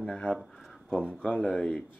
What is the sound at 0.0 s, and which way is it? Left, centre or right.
Speech, left.